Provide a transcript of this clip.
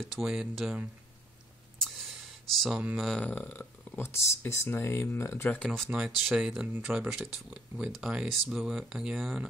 It with some, what's his name, Drakenhof Nightshade, and dry brushed it with ice blue again.